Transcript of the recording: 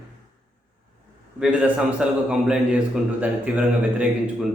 వివిధ సంస్థలకు కంప్లైంట్ చేసుకుంటూ దాన్ని తీవ్రంగా వ్యతిరేకించుకుంటూ.